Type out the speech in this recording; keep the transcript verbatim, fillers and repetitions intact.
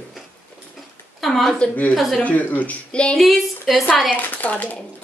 Tamam. Hazırım. Hazırım. Bir, iki, üç. L. Liz e, sade. Sade, evet.